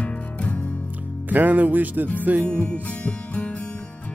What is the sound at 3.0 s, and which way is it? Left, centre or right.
Music, left.